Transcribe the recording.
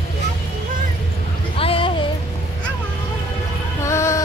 आया है. हाँ.